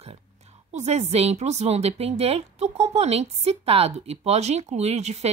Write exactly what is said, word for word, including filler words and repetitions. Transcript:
Os exemplos vão depender do componente citado e pode incluir diferentes.